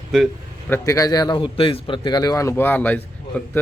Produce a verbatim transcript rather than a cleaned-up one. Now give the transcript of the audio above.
तर प्रत्येकाच्या याला होतंयच, प्रत्येकाला ह्यो अनुभव आलायच फक्त.